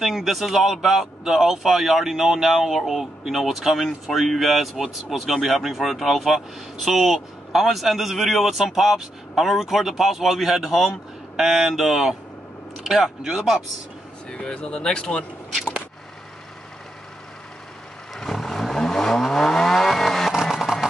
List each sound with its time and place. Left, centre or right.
0.0 s speech: centre
14.3 s speech: centre
18.1 s vehicle: centre